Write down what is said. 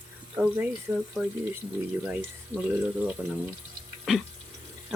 So guys, so for this video guys, magluluto ako ng